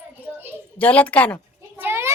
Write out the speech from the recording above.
ಜೋಲತ್ Khan.